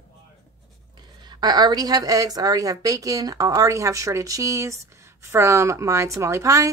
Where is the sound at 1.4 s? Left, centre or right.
Right.